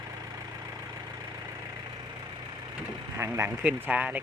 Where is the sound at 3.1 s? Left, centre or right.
Right.